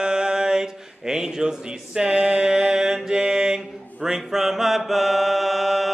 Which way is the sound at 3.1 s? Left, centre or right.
Centre.